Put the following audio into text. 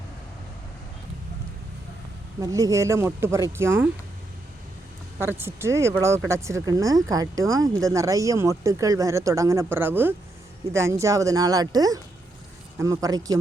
மல்லிகையில் மொட்டு பறிக்கும். பறிச்சிட்டு எவ்வளோ கிடச்சிருக்குன்னு காட்டும். இந்த நிறைய மொட்டுக்கள் வர தொடங்கின பிறகு இது 5வது நாளாட்டு நம்ம பறிக்கும்.